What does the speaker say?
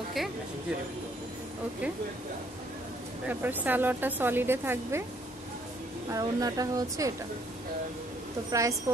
ওকে ওকে, তারপর সালোয়ারটা সলিডে থাকবে আর ওড়নাটা হচ্ছে এটা। তো প্রাইস।